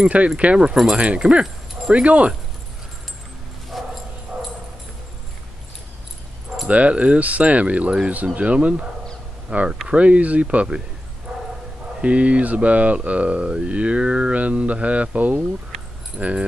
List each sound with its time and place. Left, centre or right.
0.0 s speech: right
3.7 s bow-wow: centre
6.7 s speech: right
12.0 s speech: right